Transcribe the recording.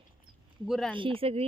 गुरांना. ही सगळी.